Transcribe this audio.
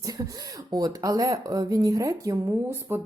От, але вінігрет йому сподобався.